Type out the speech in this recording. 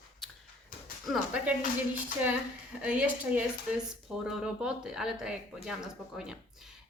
No, tak jak widzieliście, jeszcze jest sporo roboty, ale tak jak powiedziałam, na spokojnie.